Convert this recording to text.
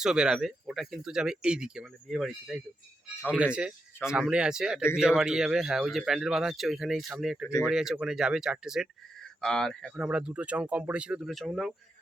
বেরাবে, ওটা কিন্তু যাবে এই দিকে, মানে বিয়ে বাড়িতে, তাই তো? ঠিক আছে, সামনে আছে একটা বিয়ে বাড়ি যাবে। হ্যাঁ, ওই যে প্যান্ডেল বাঁধাচ্ছে ওইখানেই সামনে একটা বিয়ে বাড়ি আছে, ওখানে যাবে চারটে সেট। আর এখন আমরা দুটো চং কম পড়েছিল, দুটো চং নাও।